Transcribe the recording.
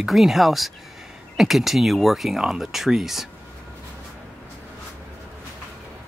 Greenhouse and continue working on the trees.